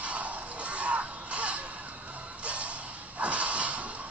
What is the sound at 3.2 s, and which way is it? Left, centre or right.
Whip, right.